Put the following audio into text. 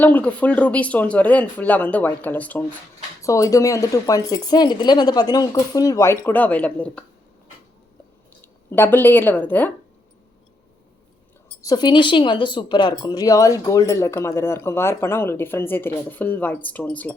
உங்களுக்கு full Ruby stones வருது and ஃபுல்லாக வந்து white colour stones. So இதுவுமே வந்து 2.6. அண்ட் இதில் வந்து பார்த்தீங்கன்னா உங்களுக்கு ஃபுல் ஒயிட் கூட அவைலபிள் இருக்குது. டபுள் லேயரில் வருது. ஸோ ஃபினிஷிங் வந்து சூப்பராக இருக்கும். ரியல் கோல்டில் இருக்க மாதிரி தான் இருக்கும். வேர் பண்ணால் உங்களுக்கு டிஃப்ரென்ஸே தெரியாது ஃபுல் ஒயிட் ஸ்டோன்ஸில்.